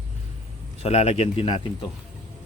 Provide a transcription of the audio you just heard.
So lalagyan din natin to.